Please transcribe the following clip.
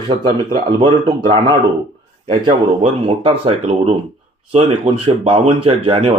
वर्षाचा मित्र अल्बर्टो ग्रानाडो याच्याबरोबर मोटारसायकलवरून सन 1952च्या जानेवारी.